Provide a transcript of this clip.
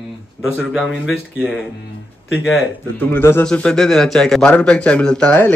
10 रुपया हम इन्वेस्ट किए हैं, ठीक है, तो तुम लोग 10-10 रुपया दे देना। चाय का 12 रुपये का चाय मिलता है।